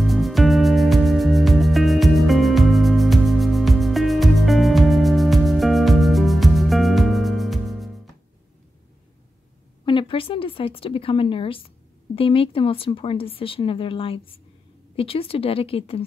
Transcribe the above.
When a person decides to become a nurse, they make the most important decision of their lives. They choose to dedicate